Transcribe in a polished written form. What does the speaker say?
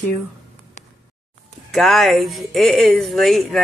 You. Guys, it is late night.